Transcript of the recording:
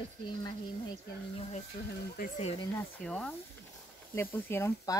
Sí, imagínese que el niño Jesús en un pesebre nació. Le pusieron pan.